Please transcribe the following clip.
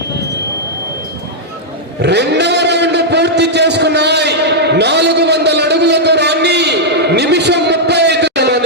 రెండవ రౌండ్ పూర్తి చేసుకున్నాయి. 400 అడుగుల దూరాన్ని నిమిషం 35.